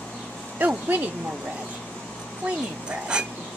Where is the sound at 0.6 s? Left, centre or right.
Right.